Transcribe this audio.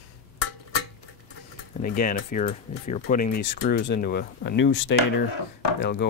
And again, if you're putting these screws into a new stator, they'll go